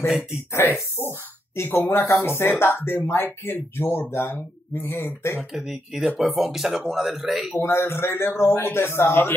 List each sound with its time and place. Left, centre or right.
0.5 s speech: left
5.5 s speech: centre
7.5 s speech: left